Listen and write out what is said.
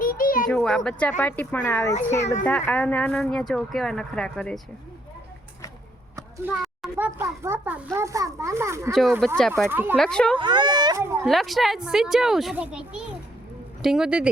જો આ બચ્ચા પાર્ટી પણ આવે છે બધા. અને અનન્યા જો કેવા નખરા કરે છે. જો બચ્ચા પાર્ટી. લક્ષો, લક્ષરાજ, સીધ જવું. ઢીંગુ દીદી.